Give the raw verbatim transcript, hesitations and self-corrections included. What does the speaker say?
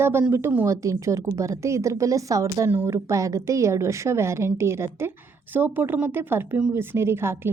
ಬಂದುಬಿಟ್ಟು ಮೂವತ್ತು ಇಂಚ್ವರೆಗೂ ಬರುತ್ತೆ. ಇದ್ರ ಬೆಲೆ ಸಾವಿರದ ನೂರು ರೂಪಾಯಿ ಆಗುತ್ತೆ. ಎರಡು ವರ್ಷ ವ್ಯಾರಂಟಿ ಇರುತ್ತೆ. ಸೋಪ್ ಪೌಡ್ರ್ ಮತ್ತು ಪರ್ಫ್ಯೂಮ್ ಬಿಸಿನೀರಿಗೆ ಹಾಕಲಿ.